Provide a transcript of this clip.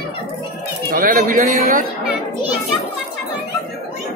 দাদা একটা ভিডিও নিয়ে।